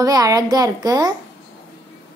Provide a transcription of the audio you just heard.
ரொம்பவே அழகாக இருக்குது.